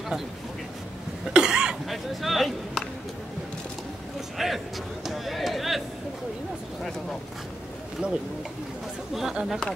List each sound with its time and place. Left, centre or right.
1.3 s cough: centre
1.9 s speech: centre
4.4 s a man's voice: centre
5.0 s a sound: centre
8.0 s speech: centre